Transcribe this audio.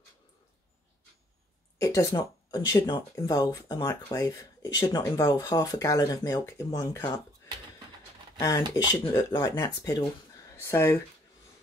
It does not and should not involve a microwave. It should not involve half a gallon of milk in one cup, and it shouldn't look like gnat's piddle. So